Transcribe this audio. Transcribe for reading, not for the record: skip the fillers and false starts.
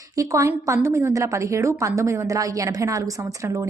ఈ కాయిన్ 1917, 1984 సంవత్సరంలోని.